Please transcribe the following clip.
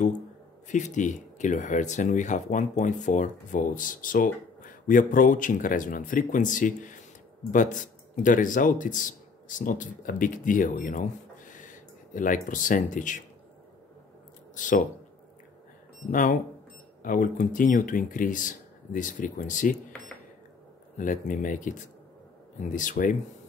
To 50 kilohertz, and we have 1.4 volts. So we are approaching resonant frequency, but the result, it's not a big deal, you know, like percentage. So now I will continue to increase this frequency. Let me make it in this way.